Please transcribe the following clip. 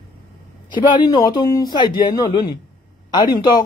Ṣe bá rí náà wọn tó ń ṣàìdí ẹ náà lónìí, a rí nǹkan.